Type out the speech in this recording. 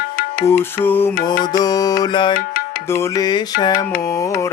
কুসুম দোলায় দোলে শ্যাম।